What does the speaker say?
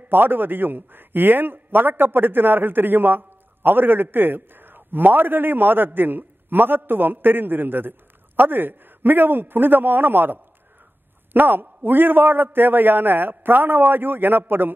பாடுவதையும் ஏன் வழக்கப்படுத்தினார்கள் தெரியுமா? அவர்களுக்கு மார்கழி மாதத்தின் மகத்துவம் தெரிந்திருந்தது. அது மிகவும் புனிதமான மாதம். நாம் உயிர் வாழ தேவையான பிராணவாயு எனப்படும்